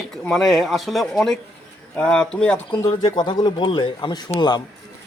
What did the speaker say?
মানে আসলে অনেক তুমি এতক্ষণ ধরে যে কথাগুলো বললে আমি শুনলাম।